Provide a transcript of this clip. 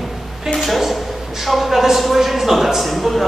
pictures showing that the situation is not that simple.